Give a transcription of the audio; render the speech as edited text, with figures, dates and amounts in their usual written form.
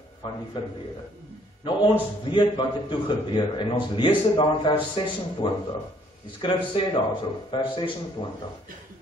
van die verlede. Nou ons weet wat het toe gebeur en ons lees dit daar in vers 26. Die skrif sê daarso, vers 26.